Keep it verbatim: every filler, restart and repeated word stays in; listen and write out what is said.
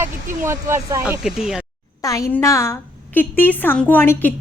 किती महत्वाचा आहे. अगदी. ताईंना किती सांगू आणि किती.